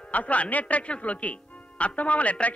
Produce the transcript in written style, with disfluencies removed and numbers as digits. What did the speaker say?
అసలు అన్ని అట్రాక్షన్స్ లోకి అత్తమామల అట్రాక్షన్.